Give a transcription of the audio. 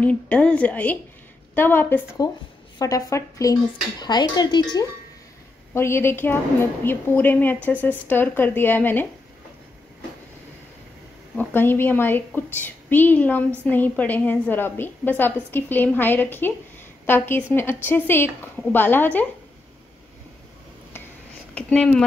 डल जाए तब आप इसको फटाफट फ्लेम इसकी हाई कर दीजिए। और ये देखिए आप, मैं ये पूरे में अच्छे से स्टर कर दिया है मैंने, और कहीं भी हमारे कुछ भी लम्स नहीं पड़े हैं ज़रा भी। बस आप इसकी फ्लेम हाई रखिए ताकि इसमें अच्छे से एक उबाला आ जाए। कितने।